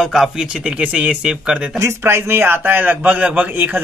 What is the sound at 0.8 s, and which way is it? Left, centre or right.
Speech, right.